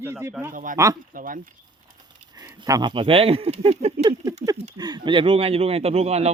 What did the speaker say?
20เนาะ สวรรค์ ฮะ สวรรค์ ถามหาฝาแซง มันจะรู้ไงจะรู้ไงต้องรู้กันเรา